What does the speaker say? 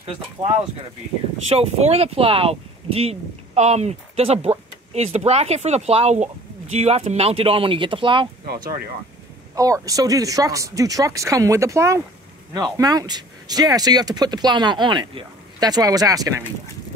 Because the plow's going to be here. So for the plow, is the bracket for the plow, do you have to mount it on when you get the plow? No, it's already on. Or so do the trucks? Do trucks come with the plow? No. Mount? So, yeah, so you have to put the plow mount on it. Yeah. That's why I was asking. I mean.